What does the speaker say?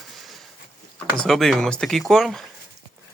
Зробив їм ось такий корм.